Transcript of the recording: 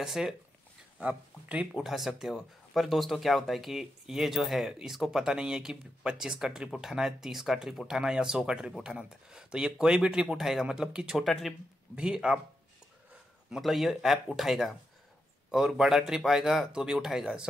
ऐसे आप ट्रिप उठा सकते हो। पर दोस्तों क्या होता है कि ये जो है इसको पता नहीं है कि 25 का ट्रिप उठाना है, 30 का ट्रिप उठाना है या 100 का ट्रिप उठाना है। तो ये कोई भी ट्रिप उठाएगा, मतलब कि छोटा ट्रिप भी आप मतलब ये ऐप उठाएगा और बड़ा ट्रिप आएगा तो भी उठाएगा।